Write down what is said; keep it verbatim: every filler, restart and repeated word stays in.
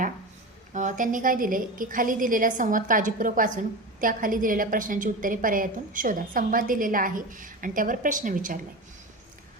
त्यांनी काय दिले की खाली दिलेला संवाद काळजीपूर्वक वाचून त्या खाली दिलेल्या प्रश्नांची उत्तरे पर्यायातून शोधा. संवाद दिलेला आहे आणि त्यावर प्रश्न विचारला आहे.